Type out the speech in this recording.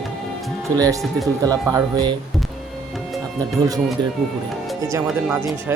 চলে আসছি তেঁতুলতলা পার হয়ে আপনার ঢোল সমুদ্রের পুকুরে। এই যে আমাদের নাজিম সাহেব।